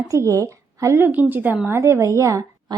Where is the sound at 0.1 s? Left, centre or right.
Right.